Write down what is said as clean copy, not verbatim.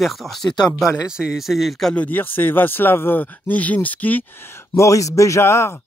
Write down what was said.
C'est un ballet, c'est le cas de le dire. C'est Vaslav Nijinsky, Maurice Béjart.